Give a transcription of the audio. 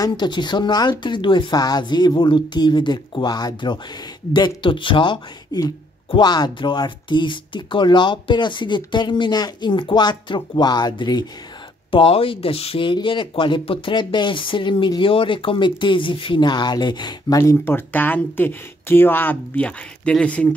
Ci sono altre due fasi evolutive del quadro. Detto ciò, il quadro artistico, l'opera si determina in quattro quadri. Poi da scegliere quale potrebbe essere il migliore come tesi finale, ma l'importante è che io abbia delle sensazioni.